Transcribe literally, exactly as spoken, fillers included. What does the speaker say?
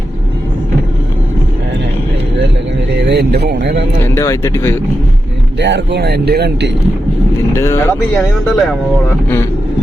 ഇതല്ലേ എന്റെ ഫോൺ ഏതാന്ന്? എന്റെ Y thirty five. എന്റെ ആർക്കും എന്റെ കണ്ടി. നിന്റെ എടാ, ബിരിയാണി ഉണ്ടല്ലേ നമ്മളെ? ഉം.